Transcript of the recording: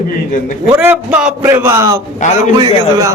ওরে বাপ রে বাপ, হয়ে গেছে।